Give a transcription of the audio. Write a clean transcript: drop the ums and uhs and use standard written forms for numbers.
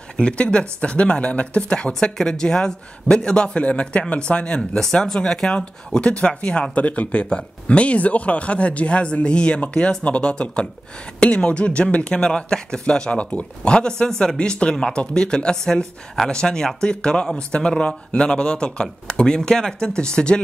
اللي بتقدر تستخدمها لأنك تفتح وتسكر الجهاز، بالإضافة لأنك تعمل sign in لل Samsung account وتدفع فيها عن طريق ال PayPal. ميزة أخرى اخذها الجهاز اللي هي مقياس نبضات القلب اللي موجود جنب الكاميرا تحت الفلاش على طول، وهذا ال sensor بيشتغل مع تطبيق ال S Health علشان يعطيك قراءة مستمرة لنبضات القلب، وبامكانك تنتج سجل.